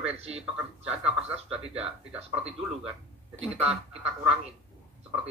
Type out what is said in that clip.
Intervensi pekerjaan kapasitas sudah tidak seperti dulu kan. Jadi kita kurangin seperti.